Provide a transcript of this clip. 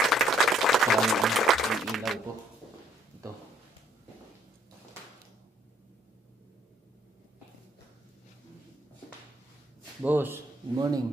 Saka yung ilaw ko. Ito. Boss, good morning.